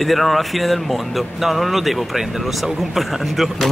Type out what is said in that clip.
Ed erano la fine del mondo. No, non lo devo prendere, lo stavo comprando.